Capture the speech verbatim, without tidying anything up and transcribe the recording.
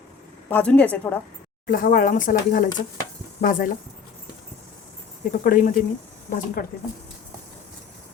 भाजून घ्यायचा आहे थोडा. आपला हा वाळला मसाला आधी घालायचा भाजायला. एका कढईमध्ये मी भाजून काढते.